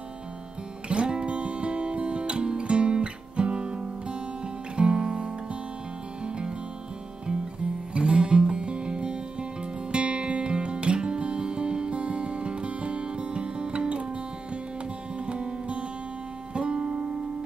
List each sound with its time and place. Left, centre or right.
0.8 s music: right
7.9 s music: right